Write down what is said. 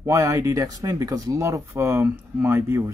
Why I did explain, because a lot of my viewers